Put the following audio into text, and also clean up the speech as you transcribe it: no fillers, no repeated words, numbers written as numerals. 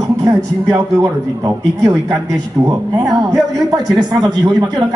讲起来亲表哥，我就认同，伊叫伊干爹是拄好。彼有一摆一个32岁，伊嘛叫人。